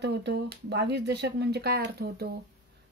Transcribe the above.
होतो? 22 दशक म्हणजे काय अर्थ होतो?